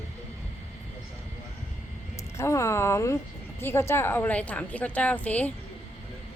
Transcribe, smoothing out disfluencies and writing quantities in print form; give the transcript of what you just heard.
ข้าวหอม พี่ข้าวเจ้าเอาอะไรถามพี่ข้าวเจ้าสิ